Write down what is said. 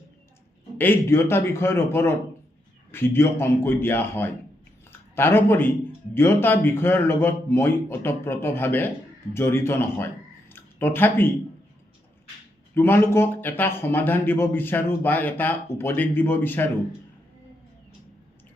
এই দুয়োটা বিষয়ৰ ওপৰত ভিডিঅ' কমকৈ দিয়া হয়। তাৰোপৰি দুয়োটা বিষয়ৰ লগত মই ওতপ্ৰোতভাৱে জড়িত নহয়। তথাপি তোমালোকক এটা সমাধান দিব বিচাৰোঁ বা এটা উপদেশ দিব বিচাৰোঁ।